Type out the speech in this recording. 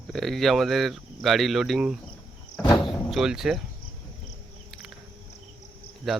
এই যে আমাদের গাড়ি লোডিং চলছে। দাদা।